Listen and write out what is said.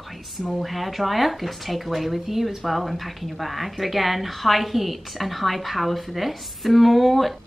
Quite small hairdryer, good to take away with you as well and pack in your bag. So again, high heat and high power for this. Some more